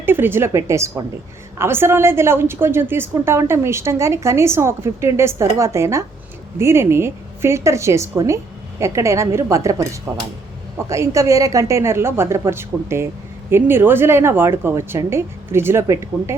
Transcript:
ఫ్రిడ్జ్లో పెట్టేసుకోండి. అవసరం లేదు ఇలా ఉంచి కొంచెం తీసుకుంటామంటే మీ ఇష్టం, కానీ కనీసం ఒక 15 డేస్ తర్వాత అయినా దీనిని ఫిల్టర్ చేసుకొని ఎక్కడైనా మీరు భద్రపరుచుకోవాలి. ఇంకా వేరే కంటైనర్లో భద్రపరుచుకుంటే ఎన్ని రోజులైనా వాడుకోవచ్చండి ఫ్రిడ్జ్లో పెట్టుకుంటే.